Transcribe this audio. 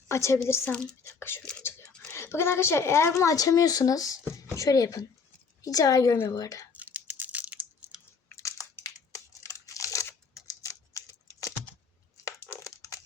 Açabilirsem. Bir dakika, şöyle açılıyor. Bakın arkadaşlar, eğer bunu açamıyorsunuz şöyle yapın. Hiç zarar görmüyor bu arada.